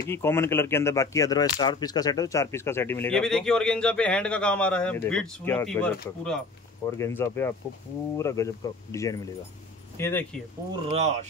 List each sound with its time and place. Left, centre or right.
0.1 s speech: centre
10.9 s speech: right